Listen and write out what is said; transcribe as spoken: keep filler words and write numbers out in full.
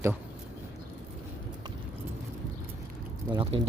Ito. Malaking.